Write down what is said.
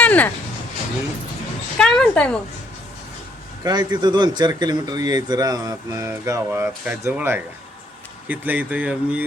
अण्णा, काय म्हणताय मग? काय तिथं 2-4 किलोमीटर यायचं रानातनं गावात, काय जवळ आहे का? इथल्या इथं मी.